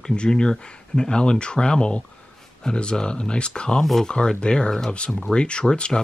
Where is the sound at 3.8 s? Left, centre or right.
Centre.